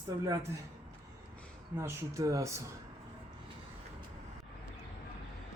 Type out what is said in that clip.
Вставляти нашу терасу.